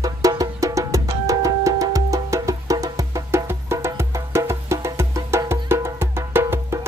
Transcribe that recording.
(no speech)